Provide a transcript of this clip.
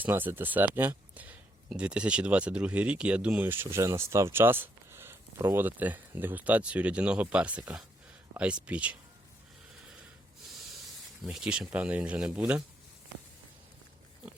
16 серпня 2022 рік. Я думаю, що вже настав час проводити дегустацію льодяного персика Ice Peach. М'якішим, певно, він вже не буде.